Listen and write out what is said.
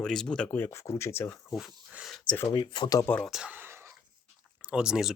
Різьбу таку, як вкручується у цифровий фотоапарат. От знизу.